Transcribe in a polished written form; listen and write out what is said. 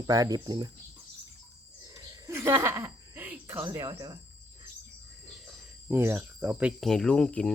ปลาดิบนี่ไหม เขาแล้วแต่ว่า นี่แหละเอาไปให้ลุงกิน